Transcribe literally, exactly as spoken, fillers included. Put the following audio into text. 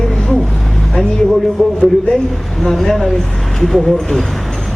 Іржу, ані його любов до людей на ненависть і погорду.